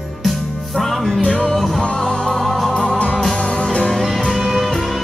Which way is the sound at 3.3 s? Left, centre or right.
Left.